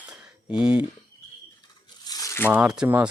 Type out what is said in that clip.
ഈ മാർച്ച് മാസം.